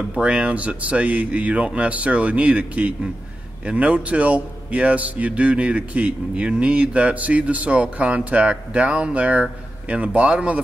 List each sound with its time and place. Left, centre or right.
0.1 s a man's voice: centre